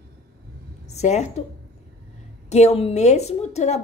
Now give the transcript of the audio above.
Certo? Que o mesmo trabalho.